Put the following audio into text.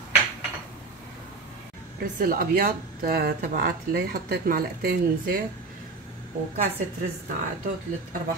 الرز الأبيض تبعت اللي حطيت معلقتين زيت وكاسة رز نقعته 3 4.